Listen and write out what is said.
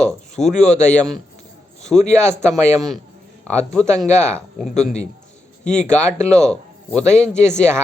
సూర్యోదయం, సూర్యాస్తమయం అద్భుతంగా ఉంటుంది. ఈ ఘాటులో ఉదయం చేసే.